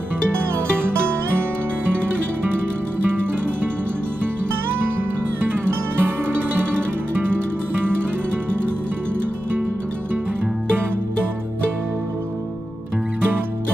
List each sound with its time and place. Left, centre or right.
5.7 s music: right